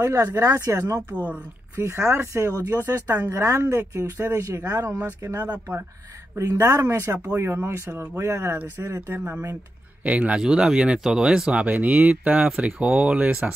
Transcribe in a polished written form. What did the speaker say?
Doy las gracias, ¿no? Por fijarse, o Dios es tan grande que ustedes llegaron más que nada para brindarme ese apoyo, ¿no? Y se los voy a agradecer eternamente. En la ayuda viene todo eso, avenita, frijoles,